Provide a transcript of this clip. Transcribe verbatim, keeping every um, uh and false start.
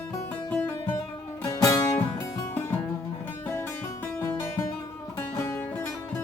(no speech)